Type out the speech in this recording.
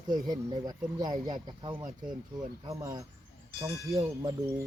เคยเห็นในวัดส้มใหญ่อยากจะเข้ามาเชิญชวนเข้ามา ท่องเที่ยวมาดู